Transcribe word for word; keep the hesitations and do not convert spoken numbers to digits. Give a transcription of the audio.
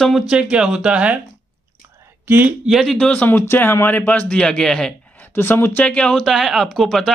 समुच्चय क्या होता है कि यदि दो समुच्चय हमारे पास दिया गया है तो समुच्चय क्या होता है आपको पता।